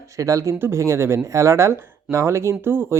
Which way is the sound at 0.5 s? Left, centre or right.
Right.